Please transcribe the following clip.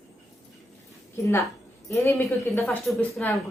కింద ఏది మీకు కింద ఫస్ట్ చూపిస్తున్నాను.